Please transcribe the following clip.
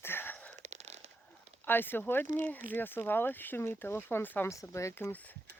А сьогодні з'ясувалося, що мій телефон сам себе якимось